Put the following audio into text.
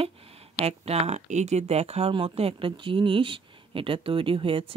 একটা এই যে দেখার মতো একটা জিনিস এটা তৈরি হয়েছে।